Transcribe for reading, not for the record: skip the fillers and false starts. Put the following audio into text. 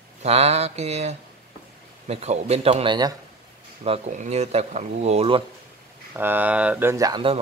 Phá cái mật khẩu bên trong này nhá, và cũng như tài khoản Google luôn. Đơn giản thôi.